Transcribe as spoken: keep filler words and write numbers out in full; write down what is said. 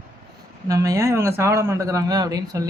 நம்ம ஏன் இவங்க சாப்பிட மாட்டேங்கிறாங்க அப்படின்னு சொல்லி.